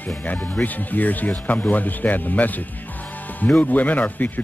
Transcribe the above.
And in recent years he has come to understand the message. Nude women are featured.